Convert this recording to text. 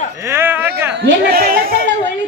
ಎಲ್ಲ ತಳ ತಳ.